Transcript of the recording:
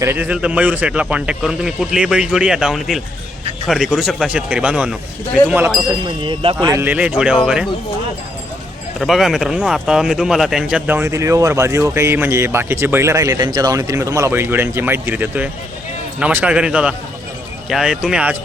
करायची असेल तर मयूर सेटला कॉन्टॅक्ट करून तुम्ही कुठलीही बैलजोडी या दावणीतील खरेदी करू शकता. शेतकरी बांधवांनो, मी तुम्हाला तसंच म्हणजे दाखवलेले जोड्या वगैरे. तर बघा मित्रांनो, आता मी तुम्हाला त्यांच्याच दावणीतील व्यवहारबाजी व काही म्हणजे बाकीचे बैल राहिले त्यांच्या दावणीतील मी तुम्हाला बैलजोड्यांची माहिती देतोय. नमस्कार गणेश दादा, क्या आहे तुम्ही आज?